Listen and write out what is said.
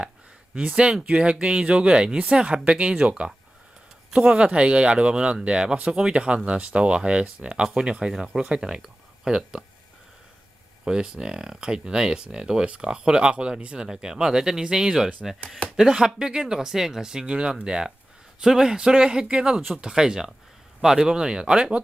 2900円以上ぐらい、2800円以上か。とかが大概アルバムなんで、まあそこ見て判断した方が早いですね。あ、ここには書いてない。これ書いてないか。書いてあった。これですね。書いてないですね。どこですか？これ、あ、これは2700円。まあ大体2000円以上ですね。大体800円とか1000円がシングルなんで、それが100円だとちょっと高いじゃん。まあアルバムなのに、あれ？